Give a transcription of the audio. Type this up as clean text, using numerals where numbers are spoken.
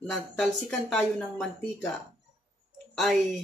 Natalsikan tayo ng mantika ay